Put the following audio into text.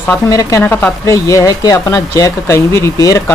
साथ ही मेरे कहने का तात्पर्य यह है कि अपना जैक कहीं भी रिपेयर।